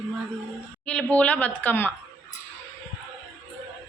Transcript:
మాది పూల బతుకమ్మ.